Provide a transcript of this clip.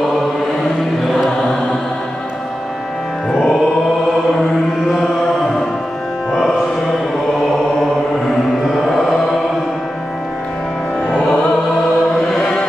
Govinda, Bhaja Govinda.